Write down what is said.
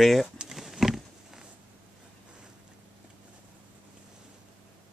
Red.